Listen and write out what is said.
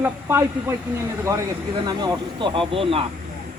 পাই টুপাই কিনে এনে ঘরে গেছি, কি জানি আমি অসুস্থ হব না।